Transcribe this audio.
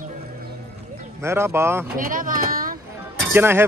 Merhaba. Merhaba. Can I have